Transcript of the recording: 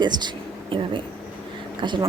Test এভাবে খাসির মাংস।